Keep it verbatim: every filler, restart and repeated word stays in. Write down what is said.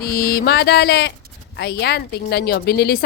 Di madali. Ayan, tingnan nyo. Binilisan.